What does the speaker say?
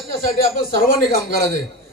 साठी आपण सर्वांनी काम करायचंय.